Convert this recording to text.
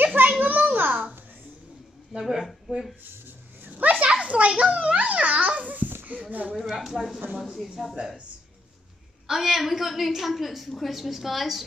You're playing Among Us. No, we're My son's playing Among Us. No, we're uploading them onto your tablets. Oh yeah, we got new tablets for Christmas, guys.